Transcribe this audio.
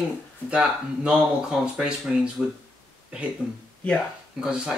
That normal Khorne Space Marines would hit them. Yeah. Because it's like.